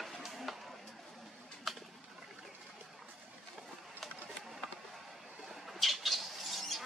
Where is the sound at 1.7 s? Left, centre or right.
Centre.